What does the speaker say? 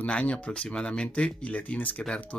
Un año aproximadamente y le tienes que dar